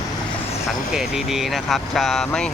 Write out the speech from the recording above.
สังเกตดีๆนะครับ จะไม่